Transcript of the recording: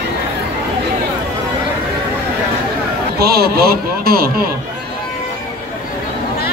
Po, po, po.